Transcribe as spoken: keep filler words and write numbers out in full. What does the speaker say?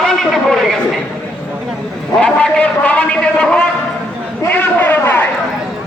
তলানিতে পড়ে গেছে। হেসাকের তলানিতে যখন তেল পড়ে যায়।